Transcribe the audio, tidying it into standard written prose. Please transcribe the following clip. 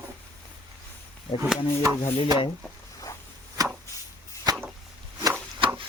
या ठिकाणी झालेली आहे.